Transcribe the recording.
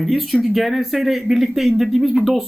Çünkü GNS ile birlikte indirdiğimiz bir dosya.